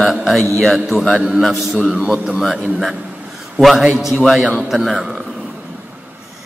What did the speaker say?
Ayyatuhan nafsul mutmainnah. Wahai jiwa yang tenang.